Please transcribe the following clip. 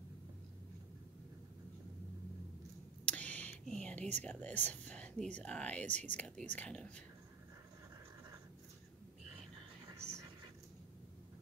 And he's got these eyes. He's got these kind of mean eyes.